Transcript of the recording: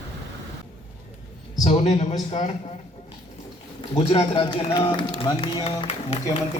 સૌને નમસ્કાર. ગુજરાત રાજ્યના માનનીય મુખ્યમંત્રી.